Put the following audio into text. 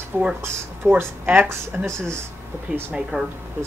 Force X, and this is the Peacemaker, who's